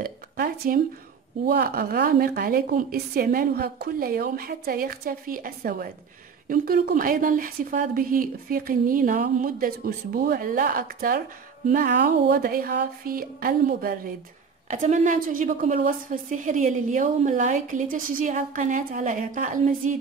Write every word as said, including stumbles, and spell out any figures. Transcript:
قاتم وغامق، عليكم استعمالها كل يوم حتى يختفي السواد. يمكنكم أيضا الاحتفاظ به في قنينة مدة أسبوع لا أكثر مع وضعها في المبرد. أتمنى أن تعجبكم الوصفة السحرية لليوم. لايك لتشجيع القناة على إعطاء المزيد.